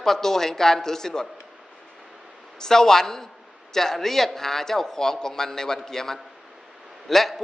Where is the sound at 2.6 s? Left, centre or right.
Centre.